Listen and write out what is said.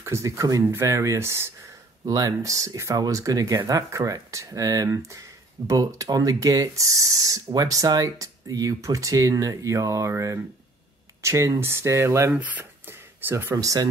Because they come in various lengths, if I was going to get that correct. But on the Gates website, you put in your chainstay length. So from